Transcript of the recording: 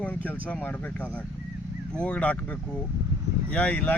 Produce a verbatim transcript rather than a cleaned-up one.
ಒಂದು ಕೆಲಸ ಮಾಡಬೇಕಾದಾಗ ಬೋರ್ಡ್ ಹಾಕಬೇಕು, ಯಾ ಇಲಾಖೆ.